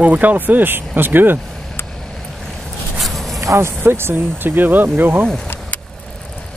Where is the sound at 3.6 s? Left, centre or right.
Right.